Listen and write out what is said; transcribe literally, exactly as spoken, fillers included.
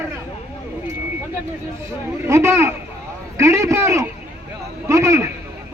ಒಬ್ಬ ಗಡೀಪಾರು ಗೋಪಾಲ್.